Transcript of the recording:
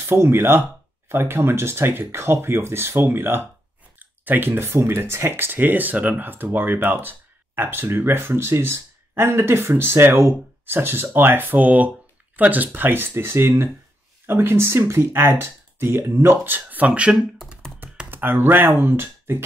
Formula, if I come and just take a copy of this formula, taking the formula text here so I don't have to worry about absolute references, and in a different cell such as I4, if I just paste this in, and we can simply add the not function around the